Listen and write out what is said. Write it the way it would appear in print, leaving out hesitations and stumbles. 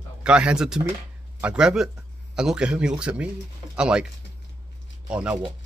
Guy hands it to me. I grab it. I look at him. He looks at me. I'm like, oh, now what?